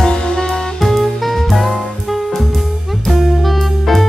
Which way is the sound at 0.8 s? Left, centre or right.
Centre.